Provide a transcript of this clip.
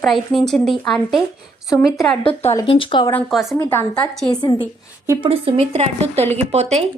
ప్రయత్నించింది. అంటే సుమిత్ర అడ్డు తొలగించుకోవడం కోసం ఇదంతా చేసింది. ఇప్పుడు సుమిత్ర అడ్డు తొలగిపోతే.